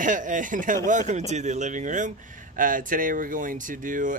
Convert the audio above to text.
And welcome to the living room. Today we're going to do